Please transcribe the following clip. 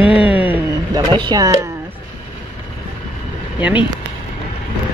Delicious. Yummy.